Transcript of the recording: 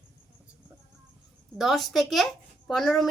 10 থেকে 15।